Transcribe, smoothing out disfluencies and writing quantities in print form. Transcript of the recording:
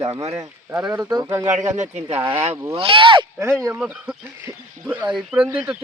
మరి? అడగడుతావు. ముఖం కడగందే తింటా బువ్వ. ఏ అమ్మ, ఇప్పుడు ఎంత తింటా?